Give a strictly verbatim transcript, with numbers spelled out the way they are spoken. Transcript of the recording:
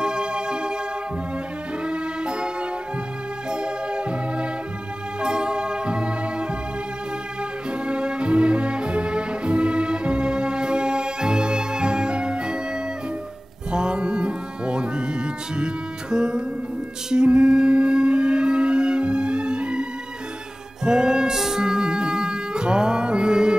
황혼이 짙어지는 호숫가에.